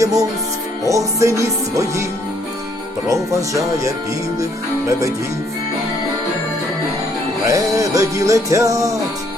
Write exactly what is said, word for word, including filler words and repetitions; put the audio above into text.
В осені своїй, проважає білих лебедів. Лебеді летять.